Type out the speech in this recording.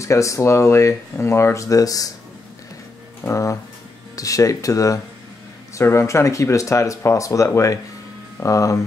Just got to slowly enlarge this to shape to the servo. I'm trying to keep it as tight as possible. That way.